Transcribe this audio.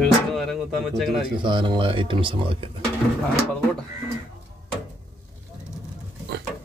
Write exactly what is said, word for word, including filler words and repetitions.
മരം കുത്താൻ വെച്ചേക്കണ സാധനങ്ങൾ, ഐറ്റംസ് അതൊക്കെ. ആ, അപ്പൊ അത് പോട്ടെ.